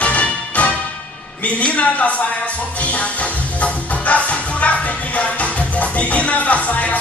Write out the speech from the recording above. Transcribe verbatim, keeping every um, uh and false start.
Menina da saia soltinha, da cintura fininha, menina da saia.